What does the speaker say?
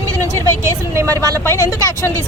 8 నుంచి 20 కేసులు ఉన్నాయి. మరి వాళ్ళ పైన ఎందుకు యాక్షన్?